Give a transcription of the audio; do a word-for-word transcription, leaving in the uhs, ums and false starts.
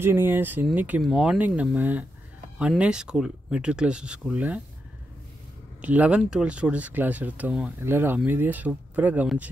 Genius, இன்றைக்கி morning நம்ம அன்னை ஸ்கூல் மெட்ரிகுலேஷன் ஸ்கூலில் eleventh twelfth students class எடுத்தோம். எல்லோரும் அமைதியாக சூப்பராக கவனிச்சு.